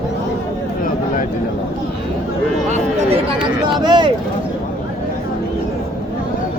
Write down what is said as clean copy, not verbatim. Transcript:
টাকা দিতে হবে।